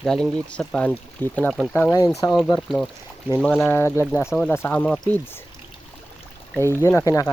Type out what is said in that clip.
Galing dito sa pond, dito napunta. Ngayon sa overflow, may mga nalalaglag na asola saka mga feeds. Eh yun ang kinakain.